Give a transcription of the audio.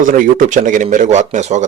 YouTube ಚಾನಲ್ಗೆ ನಿಮ್ಮೆಲ್ಲರಿಗೂ ಆತ್ಮೀಯ ಸ್ವಾಗತ.